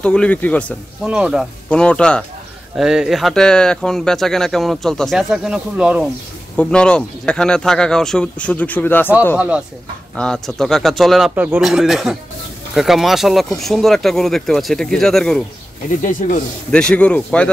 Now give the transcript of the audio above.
কতগুলি বিক্রি করছেন? 15টা। 15টা। এই হাটে এখন বেচা কেনা কেমন চলতেছে? বেচা কেনা খুব নরম। খুব নরম। এখানে থাকা খাওয়ার সুযোগ সুবিধা আছে তো? ভালো আছে। আচ্ছা, তো কাকা চলেন আপনার গরুগুলি দেখি। কাকা মাশাআল্লাহ খুব সুন্দর একটা গরু দেখতে পাচ্ছি, এটা কি জাতের গরু? এটি দেশি গরু। দেশি গরু। কয়?